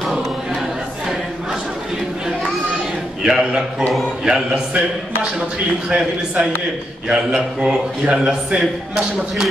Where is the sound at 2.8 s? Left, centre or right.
Centre.